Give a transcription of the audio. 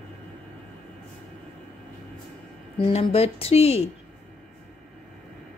Number 3.